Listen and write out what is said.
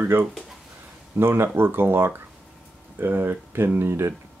We go. No network unlock, pin needed.